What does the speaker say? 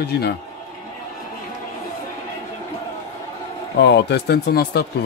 Godzinę. O, to jest ten, co na statku.